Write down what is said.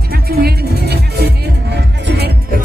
Kacung Heru, Kacung Heru, Kacung Heru.